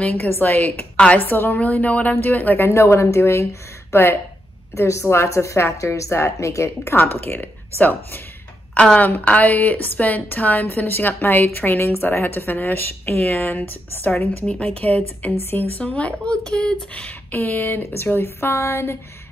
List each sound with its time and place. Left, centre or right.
0.0 s a woman's voice: left
2.6 s a woman's voice: left
3.2 s speech: left
3.9 s speech: left
4.7 s a woman's voice: left
7.0 s a woman's voice: left
8.7 s a woman's voice: left
14.4 s a woman's voice: centre
14.8 s speech: left
17.3 s speech: left